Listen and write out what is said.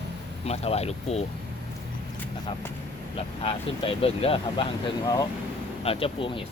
มาถวายหลวงปู่นะครับ หลักพาขึ้นไปเบิ่งเด้อครับว่าทางเทิงเขา เจ้าปู่มเห